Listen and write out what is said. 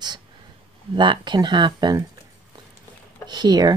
That can happen here.